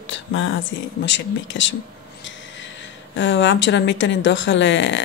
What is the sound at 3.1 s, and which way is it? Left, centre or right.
Speech, left.